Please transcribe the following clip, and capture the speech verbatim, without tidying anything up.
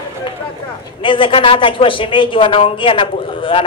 Inawezekana hata akiwa shemeji wanaongea na.